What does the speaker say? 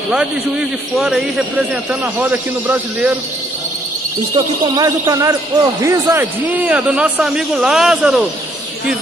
Lá de Juiz de Fora aí, representando a roda aqui no Brasileiro. Estou aqui com mais um canário, o Risadinha, do nosso amigo Lázaro, que